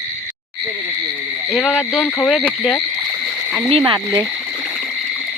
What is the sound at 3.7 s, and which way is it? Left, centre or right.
Frog, right.